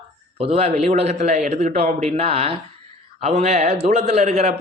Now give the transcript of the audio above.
பொதுவாக வெளி உலகத்தில் எடுத்துக்கிட்டோம் அப்படின்னா அவங்க தூரத்தில் இருக்கிற.